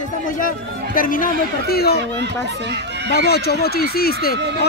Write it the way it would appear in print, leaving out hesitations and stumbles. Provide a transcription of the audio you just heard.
Estamos ya terminando el partido. Qué buen pase. Va Bocho, Bocho insiste.